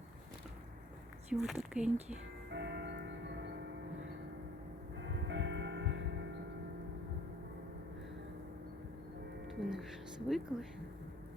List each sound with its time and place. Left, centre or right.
1.3 s speech: centre
2.5 s music: right
5.3 s music: right
9.5 s music: centre